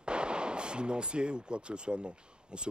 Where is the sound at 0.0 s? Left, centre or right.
Right.